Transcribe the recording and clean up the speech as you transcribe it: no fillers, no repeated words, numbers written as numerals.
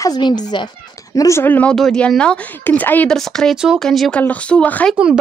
زوين بزاف. نرجعوا للموضوع ديالنا. كنت اي درس قريتو كنجيو كنلخصو، واخا يكون.